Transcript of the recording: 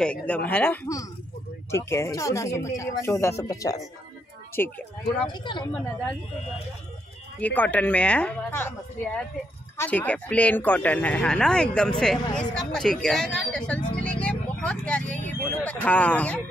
एकदम है ना। ठीक है, 1450। ठीक है, ये कॉटन में है। ठीक है, प्लेन कॉटन है ना एकदम से। ठीक है, बहुत प्यारी है ये। हाँ।